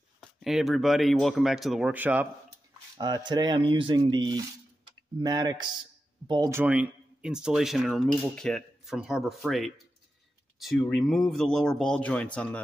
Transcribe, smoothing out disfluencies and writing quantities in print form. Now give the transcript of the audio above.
Hey everybody, welcome back to the workshop. Today I'm using the Maddox ball joint installation and removal kit from Harbor Freight to remove the lower ball joints on the